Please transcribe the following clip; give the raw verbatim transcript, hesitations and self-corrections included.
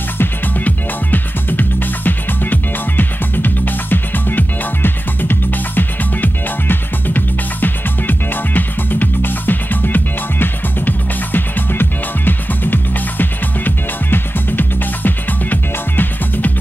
(no speech)